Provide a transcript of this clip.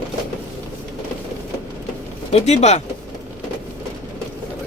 Kunti pa.